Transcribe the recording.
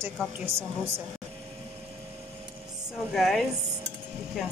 Take out your sambusa. So guys, you can